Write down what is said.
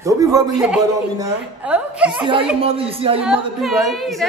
Don't be rubbing your butt on me now. Okay. You see how your mother be, right?